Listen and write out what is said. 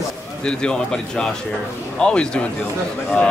Did a deal with my buddy Josh here. Always doing deals.